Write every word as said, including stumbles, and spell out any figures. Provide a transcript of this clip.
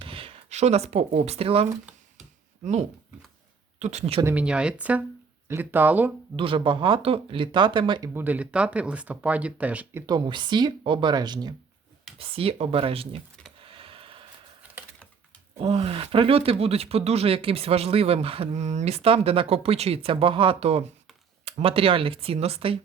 Що у нас по обстрілам? Ну, тут нічого не міняється. Літало дуже багато, літатиме і буде літати в листопаді теж. І тому всі обережні. Всі обережні. Ой, прильоти будуть по дуже якимсь важливим м, містам, де накопичується багато матеріальних цінностей.